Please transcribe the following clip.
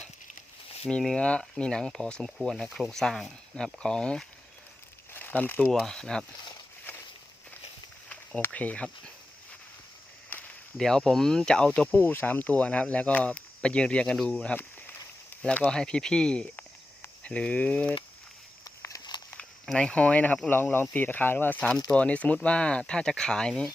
มีเนื้อมีหนังพอสมควรนะโครงสร้างนะครับของ ลำตัวนะครับ โอเคครับ เดี๋ยวผมจะเอาตัวผู้3ตัวนะครับ แล้วก็ไปยืนเรียงกันดูนะครับ แล้วก็ให้พี่ๆ หรือ นายฮ้อยนะครับ ลองตีราคาว่า3ตัวนี้สมมติว่าถ้าจะขายนี้